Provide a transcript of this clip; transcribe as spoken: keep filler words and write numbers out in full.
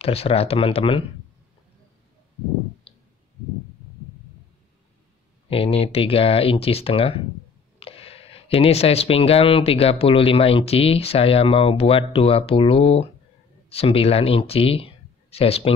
Terserah teman-teman. Ini tiga inci setengah. Ini size pinggang tiga puluh lima inci, saya mau buat dua puluh sembilan inci. Size pinggang.